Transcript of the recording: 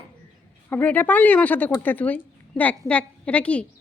অভ্র, এটা পারলি আমার সাথে করতে তুই? দেখ দেখ, এটা কি?